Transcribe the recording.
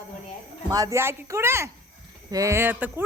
മതിയാക്കിക്കൂടെ? ഏത്ത.